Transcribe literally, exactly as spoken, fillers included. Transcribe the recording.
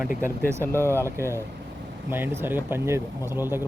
అంటే గల్ఫ్ దేశాల్లో వాళ్ళకి మైండ్ సరిగా పనిచేయదు ముసలి వాళ్ళ దగ్గర.